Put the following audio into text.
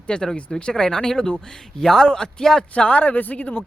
ಅತ್ಯಾಚಾರವಾಗಿಸಿದ್ದು. ವೀಕ್ಷಕರೇ, ನಾನು ಹೇಳೋದು ಯಾರು ಅತ್ಯಾಚಾರವೆಸಗಿದ್ದು.